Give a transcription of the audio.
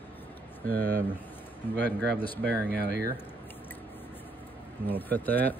I'm gonna go ahead and grab this bearing out of here. I'm gonna put that.